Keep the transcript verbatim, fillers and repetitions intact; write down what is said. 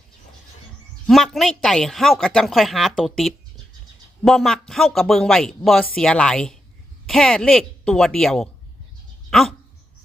มักในใจเฮาก็จังค่อยหาตัวติด บ่มักเฮาก็เบิงไว้บ่เสียหลาย แค่เลขตัวเดียว เอา